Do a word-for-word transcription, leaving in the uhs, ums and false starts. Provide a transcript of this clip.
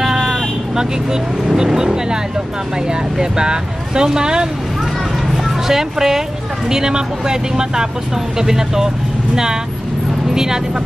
Maging good, good mood ka lalo mamaya, 'di ba? So, ma'am, syempre, hindi naman po pwedeng matapos tong gabi na to na hindi natin.